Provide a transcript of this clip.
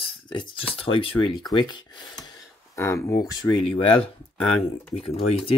It just types really quick and works really well, and we can write.